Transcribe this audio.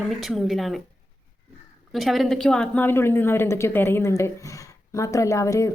Hermit മൂഡിലാണ്. പക്ഷെ അവരെന്തൊക്കെയോ ആത്മാവിന്റെ ഉള്ളിൽ നിന്ന് അവരെന്തൊക്കെയോ തിരയുന്നുണ്ട്. മാത്രമല്ല അവർ.